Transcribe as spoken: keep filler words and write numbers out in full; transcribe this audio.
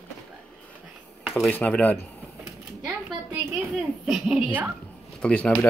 Feliz Navidad. Ya, Patrick, ¿es en serio? Feliz Navidad.